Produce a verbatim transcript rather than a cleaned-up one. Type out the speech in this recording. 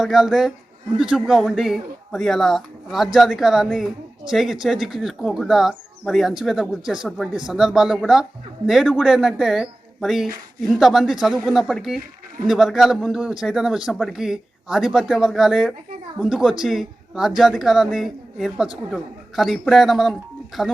వర్గాలదే ముందు చూపుగా ఉండి మరి అలా రాజ్యాధికారాన్ని చేగి చేజిక్కించుకోకుండా మరి అణచివేత గురి చేసినటువంటి సందర్భాల్లో కూడా నేడు కూడా ఏంటంటే మరి ఇంతమంది చదువుకున్నప్పటికీ, ఇన్ని వర్గాల ముందు చైతన్యం వచ్చినప్పటికీ ఆధిపత్య వర్గాలే ముందుకొచ్చి రాజ్యాధికారాన్ని ఏర్పరచుకుంటున్నారు. కానీ ఇప్పుడైనా మనం కను.